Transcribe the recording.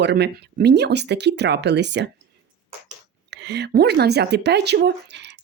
Мені ось такі трапилися. Можна взяти печиво.